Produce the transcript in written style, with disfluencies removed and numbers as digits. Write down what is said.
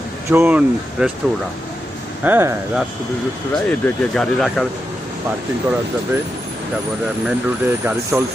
Zone রেস্তোরাঁ। হ্যাঁ, রাজপুতের রেস্তোরাঁ। এদিকে গাড়ি রাখার পার্কিং করা যাবে। তারপরে মেন রোডে গাড়ি চলছে।